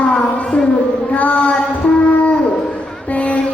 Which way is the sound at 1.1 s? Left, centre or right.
Left.